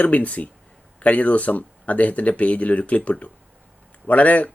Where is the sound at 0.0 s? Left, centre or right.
Left.